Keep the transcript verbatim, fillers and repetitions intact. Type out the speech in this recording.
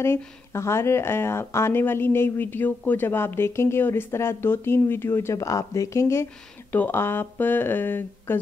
हर आने वाली नई वीडियो को जब आप देखेंगे और इस तरह दो तीन वीडियो जब आप देखेंगे तो आप।